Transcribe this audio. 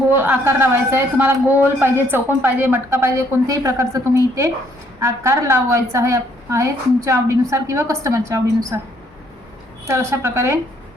गोल आकार लावायचा आहे. तुम्हाला गोल पाहिजे, चौकोन पाहिजे, मटका पाहिजे, कोणत्याही प्रकारचा तुम्ही इथे आकार लावायचा आहे तुमच्या आवडीनुसार किंवा कस्टमरच्या आवडीनुसार. तर अशा प्रकारे.